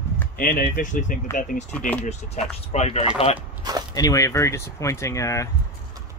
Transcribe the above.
And I officially think that that thing is too dangerous to touch. It's probably very hot. Anyway, a very disappointing.